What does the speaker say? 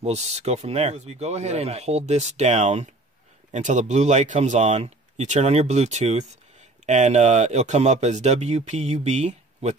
We'll go from there. As we go ahead and hold this down until the blue light comes on, you turn on your Bluetooth, and it'll come up as WPUB with